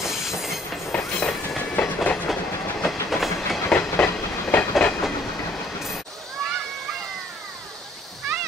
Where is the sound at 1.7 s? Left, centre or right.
Centre.